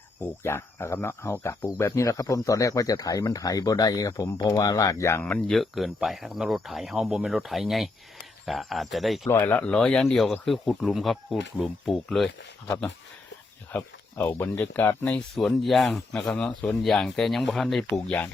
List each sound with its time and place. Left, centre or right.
0.2 s speech: left
1.6 s speech: left
5.5 s speech: centre
9.3 s speech: left
9.6 s speech: centre
13.7 s speech: left
15.4 s speech: centre